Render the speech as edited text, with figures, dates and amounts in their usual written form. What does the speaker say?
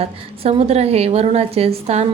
समुद्र हे वरुणाचे स्थान.